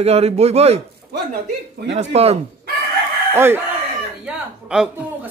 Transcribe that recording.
Gary boy boy. Nanas Farm. Oy. Ah.